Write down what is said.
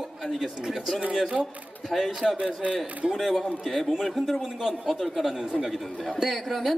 아니겠습니까? 그렇죠. 그런 의미에서 달샤벳의 노래와 함께 몸을 흔들어보는 건 어떨까라는 생각이 드는데요. 네, 그러면.